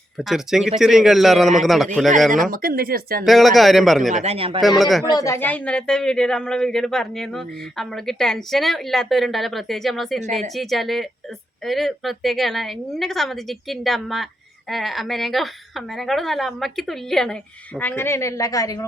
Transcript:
ഇപ്പൊ ചിരിച്ചെങ്കിൽ ചെറിയ കളിലാറ നമുക്ക് നടക്കൂല. കാരണം നമുക്ക് ഇന്ന് ചിരിച്ചാ ഇപ്പൊ ഞങ്ങളെ കാര്യം പറഞ്ഞില്ലേ? അതാ ഞാൻ ഇപ്പൊ നമ്മളെ എപ്പോഴും അതാ ഞാൻ ഇന്നലത്തെ വീഡിയോയിൽ നമ്മളെ വീഡിയോയിൽ പറഞ്ഞിരുന്നു, നമ്മൾക്ക് ടെൻഷൻ ഇല്ലാത്തവരുണ്ടല്ലോ. പ്രത്യേകിച്ച് നമ്മളെ സിന്ധേച്ചി വെച്ചാല് ഒരു പ്രത്യേകമാണ്. എന്നെ സംബന്ധിച്ച് എനിക്ക് എന്റെ അമ്മ അമ്മേനേക്കാളും നല്ല അമ്മയ്ക്ക് തുല്യാണ്. അങ്ങനെയാണ് എല്ലാ കാര്യങ്ങളും.